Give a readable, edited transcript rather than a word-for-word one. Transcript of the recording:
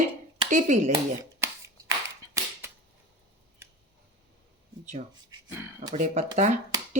TP લઈએ. જો આપણે પત્તા.